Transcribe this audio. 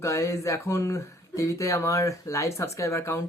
Guys, এখন টিভিতে আমার live subscriber count.